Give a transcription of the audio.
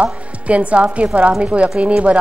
कि इंसाफ की फराहमी को यकीनी बना।